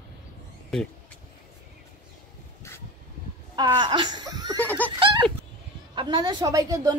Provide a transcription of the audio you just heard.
আপনাদের সবাইকে।